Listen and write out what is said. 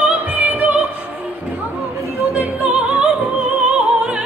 Cupido, il gaudio dell'amore.